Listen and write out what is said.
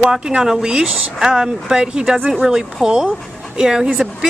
Walking on a leash, but he doesn't really pull. You know, he's a big